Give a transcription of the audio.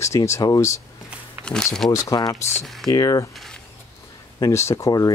16 hose and some hose clamps here, and just a 1/4